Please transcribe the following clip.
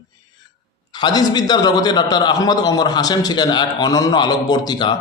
হাদিস বিদ্যার জগতে ডক্টর আহমদ ওমর হাশেম ছিলেন এক অনন্য আলোকবর্তিকা।